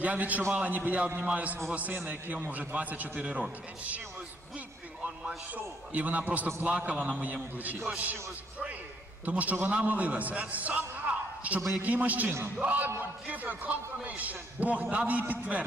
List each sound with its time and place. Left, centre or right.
0.0 s a man's voice: right
5.5 s a man's voice: right